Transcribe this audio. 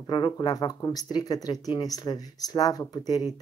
Prorocul Avacum strig către tine, slavă puterii.